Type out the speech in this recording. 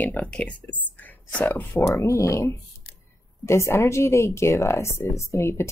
In both cases. So for me, this energy they give us is going to be